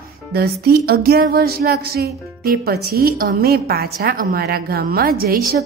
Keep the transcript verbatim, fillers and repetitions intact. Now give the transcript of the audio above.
દસથી અગિયાર વર્ષ લાગશે. તે પછી અમે પાછા અમારા ગામમાં જઈ શકીશું.